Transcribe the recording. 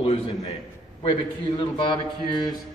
Blues in there. Webequie, little barbecues.